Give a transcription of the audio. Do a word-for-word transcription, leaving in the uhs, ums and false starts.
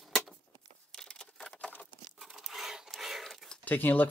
Taking a look.